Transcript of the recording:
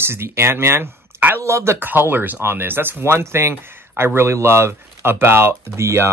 This is the Ant-Man. I love the colors on this. That's one thing I really love about the